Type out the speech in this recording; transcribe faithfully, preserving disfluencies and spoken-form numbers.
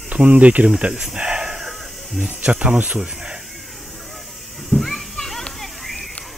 飛んでいけるみたいですね。めっちゃ楽しそうですね。